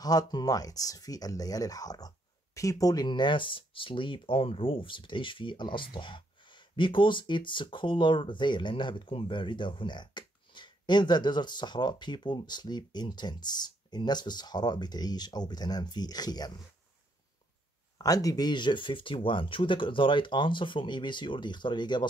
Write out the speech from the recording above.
Hot nights، في الليالي الحارة. People، الناس، sleep on roofs، بتعيش في الأسطح. Because it's cooler there، لأنها بتكون باردة هناك. In the desert، الصحراء، people sleep in tents، الناس في الصحراء بتعيش أو بتنام في خيام. عندي page 51. Choose the right answer from A, B, C or D. اختار الإجابة.